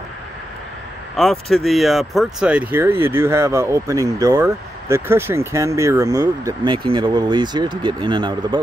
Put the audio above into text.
Off to the port side here, you do have an opening door. The cushion can be removed, making it a little easier to get in and out of the boat.